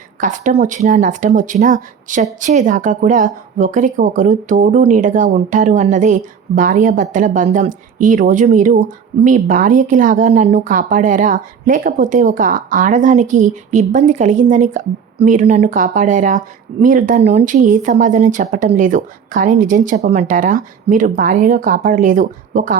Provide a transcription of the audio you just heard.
కష్టం వచ్చినా నష్టం వచ్చినా చచ్చేదాకా కూడా ఒకరికి ఒకరు తోడు నీడగా ఉంటారు అన్నదే భార్యాభర్తల బంధం. ఈరోజు మీరు మీ భార్యకిలాగా నన్ను కాపాడారా, లేకపోతే ఒక ఆడదానికి ఇబ్బంది కలిగిందని మీరు నన్ను కాపాడారా? మీరు దాని నుంచి ఏ సమాధానం చెప్పటం లేదు. కానీ నిజం చెప్పమంటారా, మీరు భార్యగా కాపాడలేదు, ఒక